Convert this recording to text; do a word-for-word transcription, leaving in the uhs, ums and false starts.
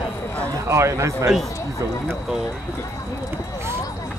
あ、ナイスナイス。いいぞ。ありがとう。